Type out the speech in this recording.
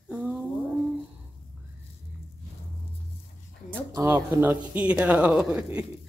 Oh. Pinocchio. Oh, Pinocchio.